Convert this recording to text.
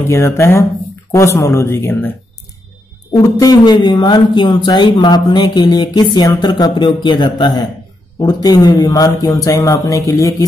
किया जाता है कॉस्मोलॉजी के अंदर। उड़ते हुए विमान की ऊंचाई मापने के लिए किस यंत्र का प्रयोग किया जाता है? उड़ते हुए विमान की ऊंचाई मापने के लिए किस